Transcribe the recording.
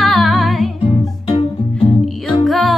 You go.